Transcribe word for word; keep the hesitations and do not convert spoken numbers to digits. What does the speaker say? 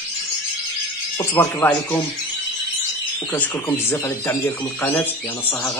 وتبارك الله عليكم، وكنشكركم بزاف على الدعم ديالكم للقناة. يعني الصراحة.